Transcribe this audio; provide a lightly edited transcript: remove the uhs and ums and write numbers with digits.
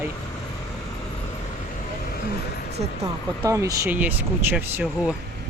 Це так, отам іще є куча всього.